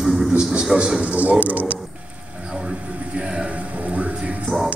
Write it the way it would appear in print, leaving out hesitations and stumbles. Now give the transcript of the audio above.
We were just discussing the logo and how it began or where it came from.